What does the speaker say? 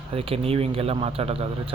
ಅದಕ್ಕೆ ನೀವು ಹಿಂಗೆಲ್ಲ ಮಾತಾಡೋದಾದರೆ.